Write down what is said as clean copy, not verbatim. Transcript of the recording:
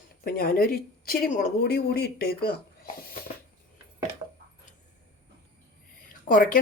അപ്പം ഞാനൊരു ഇച്ചിരി മുളക് പൊടി കൂടി ഇട്ടേക്കുക. കുറയ്ക്കണം.